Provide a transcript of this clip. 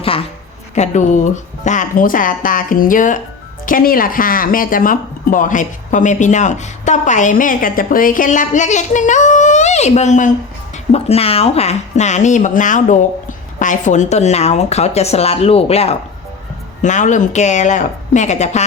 ค่ะก็ดูสะอาดหูสะอาดตาขึ้นเยอะ แค่นี้ล่ะค่ะ แม่จะมาบอกให้พ่อแม่พี่น้อง ต่อไปแม่ก็จะเผยเคล็ดลับเล็กๆน้อยๆเบิงเบิงบักนาวค่ะ หน้านี่บักนาวดก ปลายฝนต้นหนาวเขาจะสลัดลูกแล้ว หนาวเริ่มแก่แล้ว แม่ก็จะพา